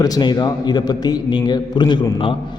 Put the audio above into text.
பிரச்சனை தான். இதை பற்றி நீங்கள் புரிஞ்சுக்கணும்னா.